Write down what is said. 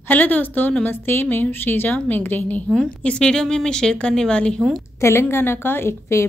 Hello दोस्तों, नमस्ते। मैं हूँ श्रीजा, मैं गृहिणी हूँ। इस वीडियो में मैं शेयर करने वाली हूँ तेलंगाना का एक